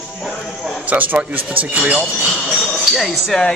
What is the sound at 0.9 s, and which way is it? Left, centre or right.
Speech, right.